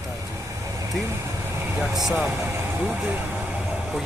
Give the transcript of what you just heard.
Тим, як саме люди.